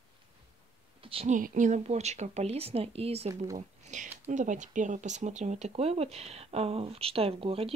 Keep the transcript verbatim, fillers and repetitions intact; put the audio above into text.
Точнее, не наборчик, а Полисна и забыла. Ну, давайте первый посмотрим вот такой вот. Читай в городе.